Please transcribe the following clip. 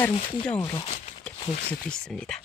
다른 풍경으로 이렇게 볼 수도 있습니다.